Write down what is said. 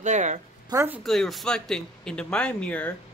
There, perfectly reflecting into my mirror.